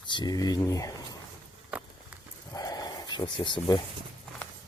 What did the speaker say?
В цій війні. Щось я себе.